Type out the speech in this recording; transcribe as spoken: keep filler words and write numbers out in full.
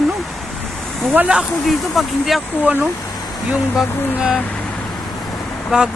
Ano? Wala ako dito pag hindi ako ano, yung bagong uh, bago.